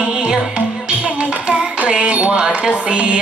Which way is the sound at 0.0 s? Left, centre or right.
Right.